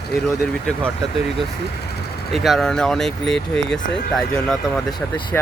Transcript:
এই রোদের ভিতরে ঘরটা তৈরি করছি, এই কারণে অনেক লেট হয়ে গেছে, তাই জন্য তোমাদের সাথে শেয়ার।